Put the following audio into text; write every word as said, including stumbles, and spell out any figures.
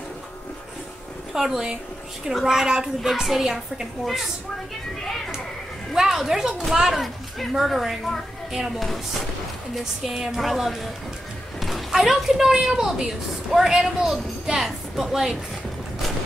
Totally. Just gonna ride out to the big city on a freaking horse. Wow, there's a lot of murdering animals in this game. I love it. I don't condone animal abuse or animal death, but like,